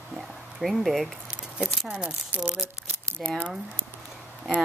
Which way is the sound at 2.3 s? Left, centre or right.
Right.